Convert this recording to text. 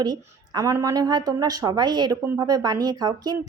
আমার মনে হয় তোমরা সবাই এরকমভাবে বানিয়ে খাও, কিন্তু।